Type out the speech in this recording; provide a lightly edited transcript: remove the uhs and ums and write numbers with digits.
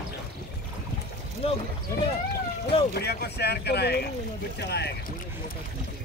गुड़िया को सैर कराएगा, कुछ चलाएगा।